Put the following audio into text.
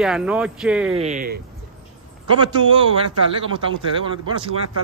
Anoche. ¿Cómo estuvo? Buenas tardes, ¿cómo están ustedes? Bueno, sí, buenas tardes.